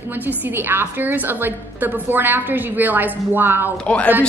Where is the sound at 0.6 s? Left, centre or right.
Right.